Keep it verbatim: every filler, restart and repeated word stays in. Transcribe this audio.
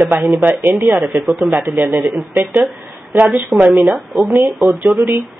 বাহিনী বা এনডিআরএফ এর প্রথম ব্যাটালিয়নের ইন্সপেক্টর রাজেশ কুমার মিনা, অগ্নি ও জরুরি।